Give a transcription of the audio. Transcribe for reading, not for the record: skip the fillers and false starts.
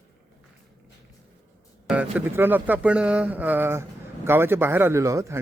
तर मित्रांनो, आत्ता आपण गावाच्या बाहेर आलेलो आहोत.